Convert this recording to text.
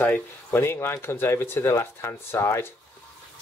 So when the ink line comes over to the left hand side,